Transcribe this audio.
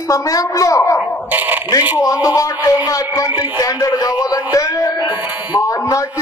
సమయంలో మీకు అందుబాటులో ఉన్న అటువంటి క్యాండిడేట్ కావాలంటే మా అన్నకి.